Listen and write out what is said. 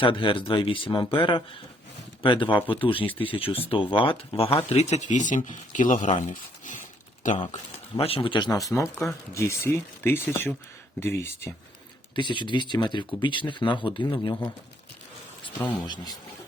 Гц, 2,8 ампера, P2 потужність 1100 Вт, вага 38 кг. Так, бачимо, витяжна установка DC 1200. 1200 метрів кубічних на годину в нього спроможність.